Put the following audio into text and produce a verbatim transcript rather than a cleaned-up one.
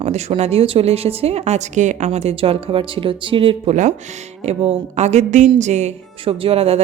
আমাদের সোনাদিও চলে এসেছে। আজকে আমাদের জলখাবার ছিল চিড়ের পোলাও এবং আগের দিন যে সবজিওয়ালা দাদা।